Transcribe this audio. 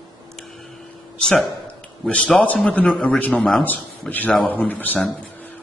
So, we're starting with the original amount, which is our 100%.